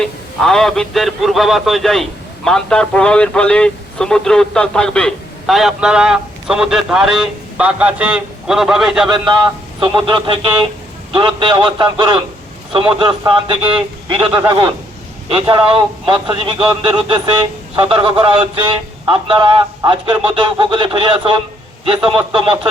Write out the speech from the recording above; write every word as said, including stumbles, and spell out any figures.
আবহাওয়াবিদদের পূর্বাভাস অনুযায়ী মান্থার প্রভাবের ফলে সমুদ্র উত্তাল থাকবে, তাই আপনারা সমুদ্রের ধারে বা কাছে কোনোভাবেই যাবেন না। সমুদ্র থেকে দূরত্বে অবস্থান করুন, সমুদ্র স্থান থেকে বিরত থাকুন। এছাড়াও মৎস্যজীবীগণদের উদ্দেশ্যে সতর্ক করা হচ্ছে, আপনারা আজকের মধ্যে উপকূলে ফিরে আসুন। যে সমস্ত মৎস্য।